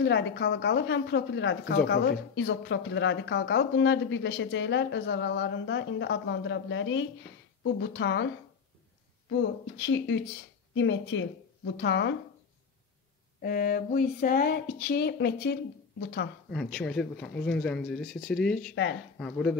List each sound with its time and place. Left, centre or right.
0.0 s a woman's voice: left
9.4 s a woman's voice: left
13.4 s speech: left
16.4 s speech: centre